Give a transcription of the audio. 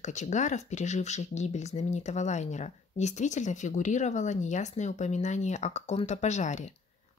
Кочегаров, переживших гибель знаменитого лайнера, действительно фигурировало неясное упоминание о каком-то пожаре.